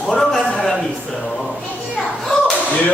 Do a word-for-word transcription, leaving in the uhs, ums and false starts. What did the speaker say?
걸어간 사람이 있어요. 예.